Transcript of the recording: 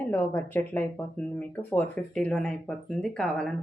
లో బడ్జెట్లో అయిపోతుంది మీకు, 450లోనే అయిపోతుంది. కావాలను.